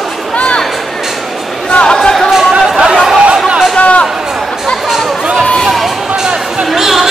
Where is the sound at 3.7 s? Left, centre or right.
Left.